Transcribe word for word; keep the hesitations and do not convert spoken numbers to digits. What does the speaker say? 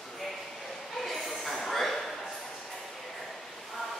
Hi there, this is Right? Westcrest Pet Care. Um,